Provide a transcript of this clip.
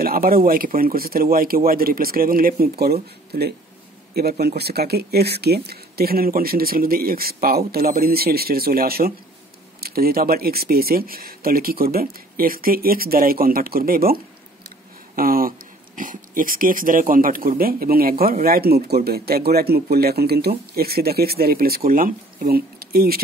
তাহলে আবারও ওয়াইকে পয়েন্ট করছে, তাহলে ওয়াইকে ওয়াই দিয়ে রিপ্লেস করো এবং লেফট মুভ করো। তাহলে এবার পয়েন্ট করছে কাকে? এক্সকে। তো এখানে আমরা কন্ডিশন দিয়েছিলাম যদি এক্স পাও তাহলে আবার ইনিশিয়াল স্টেটে চলে আসো। তো যেহেতু আবার এক্স পেয়েছে তাহলে কি করবে? এক্সকে এক্স দ্বারাই কনভার্ট করবে এবং এক্সকে এক্স দ্বারা কনভার্ট করবে এবং এক ঘর রাইট মুভ করবে। তো এক ঘর রাইট মুভ করলে এখন কিন্তু এক্সকে দেখো এক্স দ্বারা রিপ্লেস করলাম এবং এই।